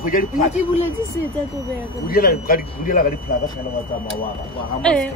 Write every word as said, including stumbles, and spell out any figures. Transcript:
Ke buletse setsa tlo beya. O diela ka di- o diela ka diplaka fela wa tsamaya wa wa ga. Eh.